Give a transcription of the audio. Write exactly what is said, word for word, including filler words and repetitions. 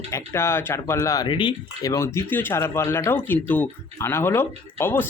একটা চারপাল্লা রেডি এবং দ্বিতীয় চারপাল্লাটাও কিন্তু আনা হলো। অবশ্যই।